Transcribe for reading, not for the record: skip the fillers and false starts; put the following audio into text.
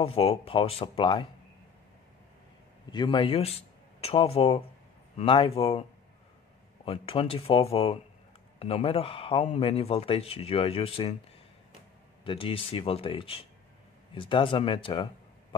Volt power supply. You may use 12 volt, 9 volt, or 24 volt, no matter how many voltage you are using the DC voltage. It doesn't matter.